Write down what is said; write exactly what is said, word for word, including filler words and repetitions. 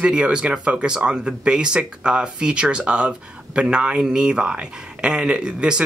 Video is going to focus on the basic uh, features of benign nevi, and this is